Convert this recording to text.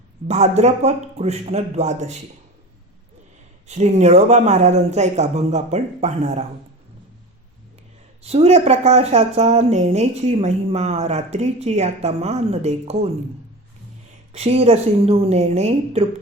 भाद्रपद कृष्ण द्वादशी. श्री निळोबा महाराजांचा एक अभंग आपण पाहणार आहोत. सूर्यप्रकाशाचा नेणेची महिमा, रात्रीची या तमान देखोनी, क्षीर सिंधू नेणे तृप्त.